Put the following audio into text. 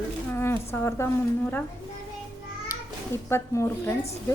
1323 friends ಇದು.